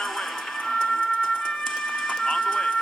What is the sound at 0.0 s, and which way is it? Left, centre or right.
Music, centre.